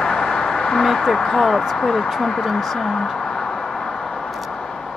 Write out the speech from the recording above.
They make their call. It's quite a trumpeting sound.